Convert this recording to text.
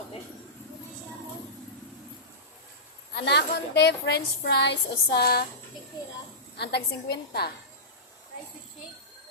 An akon te, french fries, usa. An tag 50. Fries with shake?